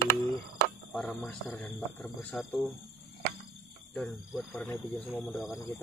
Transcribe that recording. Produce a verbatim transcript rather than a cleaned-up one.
Para master dan bakter bersatu, dan buat para netizen semua mendoakan kita.